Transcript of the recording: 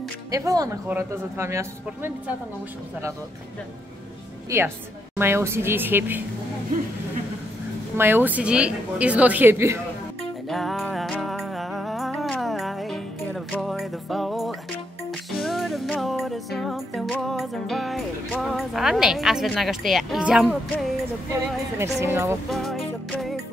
Евала на хората за това място. Според мен децата много ще се радват. Да. И аз. My OCD is happy. My OCD is not happy. And I can't avoid the fall. I should have noticed something wasn't right. А не, аз веднага ще я изям. Мерси много.